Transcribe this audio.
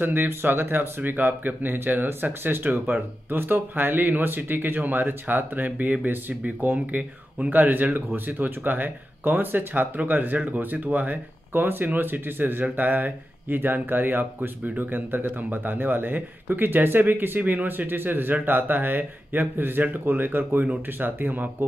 संदीप, स्वागत है आप सभी का आपके अपने ही channel success to पर। दोस्तों, फाइनली यूनिवर्सिटी के जो हमारे छात्र हैं BA, BSc, BCom के, उनका रिजल्ट घोषित हो चुका है। कौन से छात्रों का रिजल्ट घोषित हुआ है, कौन सी यूनिवर्सिटी से रिजल्ट आया है, ये जानकारी आपको इस वीडियो के अंतर्गत हम बताने वाले हैं। क्योंकि जैसे भी किसी भी यूनिवर्सिटी से रिजल्ट आता है या फिर रिजल्ट को लेकर कोई नोटिस आती है, हम आपको